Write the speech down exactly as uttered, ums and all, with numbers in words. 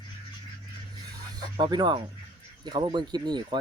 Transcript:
พอพี่น้องที่เขามาเบิ่งคลิปนี้ขอ